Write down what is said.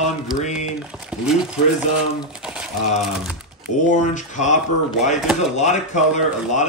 Green, blue prism, orange, copper, white. There's a lot of color, a lot